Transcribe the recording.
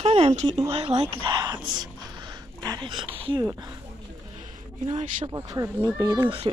Kind of empty. Ooh, I like that. That is cute. You know, I should look for a new bathing suit.